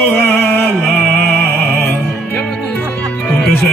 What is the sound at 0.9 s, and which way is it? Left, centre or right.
Music, left.